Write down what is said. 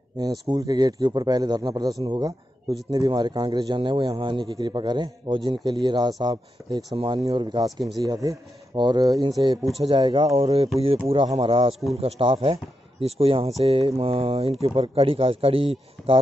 School के gate के ऊपर पहले धरना प्रदर्शन होगा। तो जितने भी हमारे कांग्रेस जन हैं वो यहाँ आने की कृपा करें और जिनके लिए राज साहब एक सम्मानीय और विकास के मसीहा थे और इनसे पूछा जाएगा। और ये पूरा हमारा स्कूल का स्टाफ है, इसको यहाँ से इनके ऊपर कड़ी।